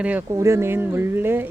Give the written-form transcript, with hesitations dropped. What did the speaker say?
그래갖고 우려낸 물에.